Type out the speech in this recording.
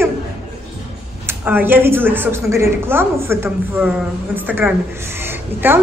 Я видела их, собственно говоря, рекламу в Инстаграме. И там